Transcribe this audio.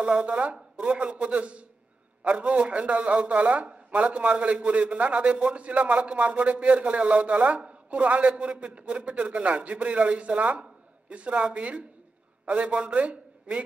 அல்லாஹ் தஆலா ரூஹுல் குதுஸ், அர்-ரூஹ் என்று அல்லாஹ் தஆலா மலக்குமார்களை கூறியிருக்கின்றான். அதே போன்று சில மலக்குமார்களுடைய பெயர்களை அல்லாஹ் தஆலா குர்ஆனிலே குறிப்பிட்டிருக்கின்றான். ஜிப்ரீல் அலைஹிஸ்ஸலாம், இஸ்ராஃபீல், அதே போன்று.